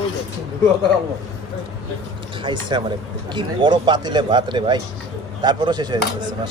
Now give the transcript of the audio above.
খাইছে আমার কি বড় পাতিলে ভাত রে ভাই, তারপরও শেষ হয়ে যেতেছে।